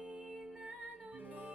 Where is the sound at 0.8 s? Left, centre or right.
Right.